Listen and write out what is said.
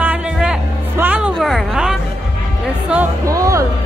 Swallower, huh? They're so cool.